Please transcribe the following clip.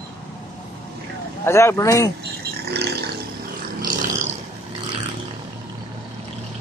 Sir, good morning.